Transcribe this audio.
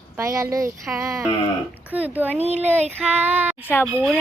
ไปกันเลยค่ะ คือตัวนี้เลยค่ะ ชาบู